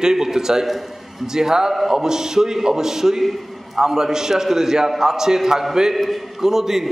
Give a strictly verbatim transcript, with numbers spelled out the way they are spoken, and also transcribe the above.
এটাই বলতে চাই, জিহাদ অবশ্যই অবশ্যই আমরা বিশ্বাস করি জিহাদ আছে, থাকবে, কোনোদিন।